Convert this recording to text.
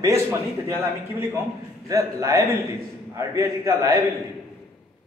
বেছ মানি, তেতিয়াহ'লে আমি কি বুলি ক'ম যে লাইবিলিটিজ, RBI যিকেইটা লাইবিলিটি।